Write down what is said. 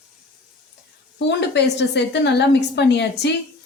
பூண்டு பேஸ்ட்டை சேர்த்து நல்லா மிக்ஸ் பண்ணியாச்சு.